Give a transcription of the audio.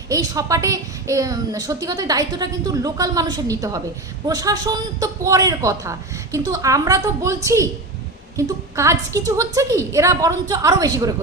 এই সপাটে সত্যি কথা দায়িত্বটা কিন্তু লোকাল মানুষের নিতে হবে, প্রশাসন তো পরের কথা। কিন্তু আমরা তো বলছি, কিন্তু কাজ কিছু হচ্ছে কি? এরা বরঞ্চ আরও বেশি করে।